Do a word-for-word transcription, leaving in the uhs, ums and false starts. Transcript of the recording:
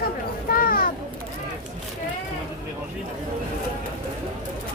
Portable.